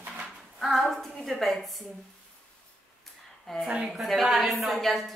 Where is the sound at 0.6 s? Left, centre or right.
Centre.